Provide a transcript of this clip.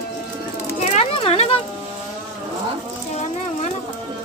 Ceweknya mana, Bang? Ceweknya yang mana, Pak?